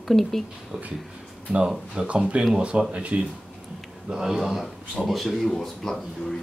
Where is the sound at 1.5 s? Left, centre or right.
Right.